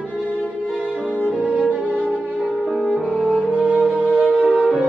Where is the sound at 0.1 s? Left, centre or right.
Left.